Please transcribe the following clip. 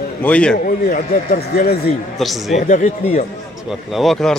Moyen. عندها الدرس ديالها زين. الدرس زين. وحده غير ثنيه. تبارك الله. واك.